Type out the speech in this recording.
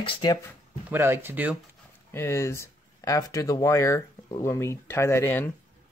Next step, what I like to do is after the wire, when we tie that in,